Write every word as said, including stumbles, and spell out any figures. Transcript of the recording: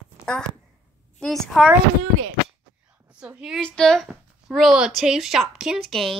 Uh, these hard looted. So here's the roll of tape Shopkins game.